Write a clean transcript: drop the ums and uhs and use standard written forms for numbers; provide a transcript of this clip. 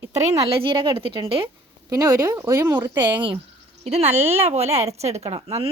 ഇത്രയും നല്ല ജീരകം എടുത്തിട്ടുണ്ട്. പിന്നെ ഒരു മുറി തേങ്ങയും. ഇത് നല്ലപോലെ അരച്ചെടുക്കണം.